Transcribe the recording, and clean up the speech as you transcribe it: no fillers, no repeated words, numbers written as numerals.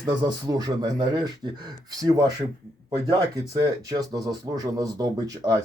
Заслужене. Нарешті всі ваші подяки, це чесно заслужена здобич.